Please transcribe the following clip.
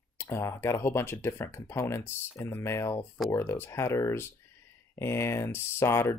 Got a whole bunch of different components in the mail for those headers and soldered